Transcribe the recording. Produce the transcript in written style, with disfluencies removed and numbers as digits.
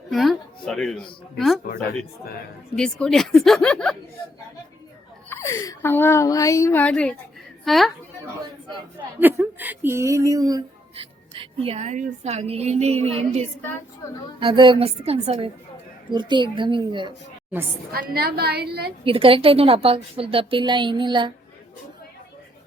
ಹಾಂ. ಸರಿ. Disco dance. ಹವಾ ಹವಾ ಹಿಂಗೆ ಮಾಡ್ರಿ. ಹಾ, ಏನ್ ನೀವು ಯಾರು ಸಾಂಗ್ಲಿನೇ? ಏನು ಡಿಸ್ಕೋ ಅದು ಮಸ್ತ್ ಕಾಣಿಸತೈತಿ ಪೂರ್ತಿ ಏಕ್ದಮ್ ಹಿಂಗೆ ಮಸ್ತ್. ಇದು ಕರೆಕ್ಟ್ ಐತಿ ನೋಡಿ ಅಪ್ಪ, ಫುಲ್ ದಪ್ಪಿಲ್ಲ ಏನಿಲ್ಲ.